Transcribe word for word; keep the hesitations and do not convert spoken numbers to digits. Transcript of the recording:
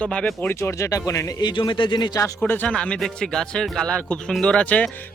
ভাবে পরিচর্যাটা করেন। এই জমিতে যিনি চাষ করেছেন, আমি দেখছি গাছের কালার খুব সুন্দর আছে।